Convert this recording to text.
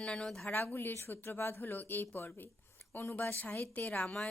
অন্যান্য ধারাগুলির সূত্রপাত হলো এই পর্বে। অনুবাদ সাহিত্যে রামায়ণ।